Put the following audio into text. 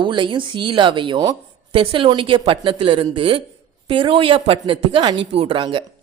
பவுலையும் சீலாவையும் Thessalonica பட்டணத்திலிருந்து Berea பட்டணத்துக்கு அனுப்பி விடுறாங்க.